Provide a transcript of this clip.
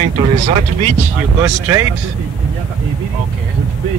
To Resort Beach, you go straight. Okay.